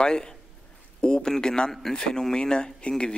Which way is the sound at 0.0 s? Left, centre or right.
Centre.